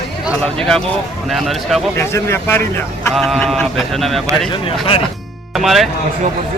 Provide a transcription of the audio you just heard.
આ લવજી કાકો અને આ નરેશ કાકો. વેપારી. હા, ભેંસોના વેપારી. તમારે.